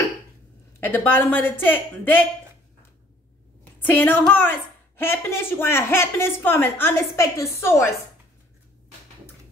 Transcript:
At the bottom of the deck, 10 of Hearts. Happiness. You're going to have happiness from an unexpected source.